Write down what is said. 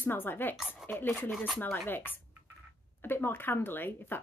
Smells like Vicks. It literally does smell like Vicks. A bit more candly, if that